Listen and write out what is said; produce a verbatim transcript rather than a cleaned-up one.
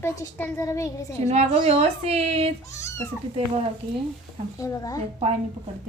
प्यायची स्टाईल जरा वेगळीच आहे. चिनू, अगं व्यवस्थित कसं पितोय बघा की. थांब. हे बघा. एक पाय मी पकडते.